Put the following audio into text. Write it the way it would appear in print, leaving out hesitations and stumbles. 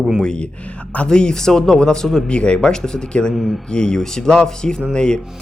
Робимо її. Але її все одно, вона все одно бігає. Як бачите, все-таки я її осідлав, сів на неї.